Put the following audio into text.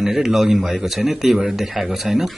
Login भएको छैन, त्यही भएर देखाएको छैन।